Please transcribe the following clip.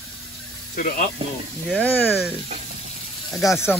To the utmost. Yes. I got some.